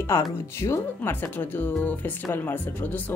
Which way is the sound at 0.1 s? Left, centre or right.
Left.